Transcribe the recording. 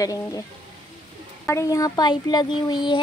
करेंगे। और यहाँ पाइप लगी हुई है।